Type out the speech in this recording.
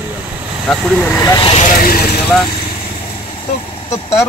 କାକୁଡ଼ି ମରିଗଲା, କଲରା ବି ମରିଗଲା। ତ ତାର।